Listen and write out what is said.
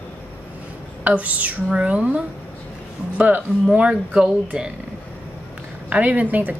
of Shroom, but more golden. I don't even think the